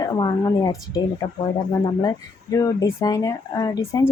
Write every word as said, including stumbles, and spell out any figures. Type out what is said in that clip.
വാങ്ങാമെന്ന് വിചാരിച്ചിട്ടേനു കേട്ടോ പോയത്. അപ്പോൾ നമ്മൾ ഒരു ഡിസൈന് ഡിസൈൻ.